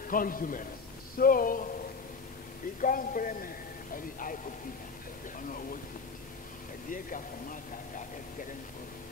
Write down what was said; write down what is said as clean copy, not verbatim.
Consumers. So, ikọ mfịn emi edi eye opener ọnọ owo eti eti. Edieke afo ama akaka ekere ñkpọ.